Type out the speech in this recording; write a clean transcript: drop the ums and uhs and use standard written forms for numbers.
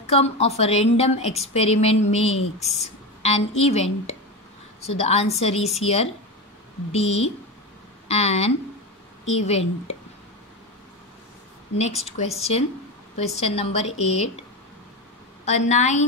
Outcome of a random experiment makes an event. So the answer is here D, an event. Next question, question number 8. A 9